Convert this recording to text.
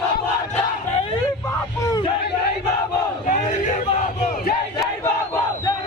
జై బాబు, జై జై బాబు, జై బాబు, జై జై బాబు.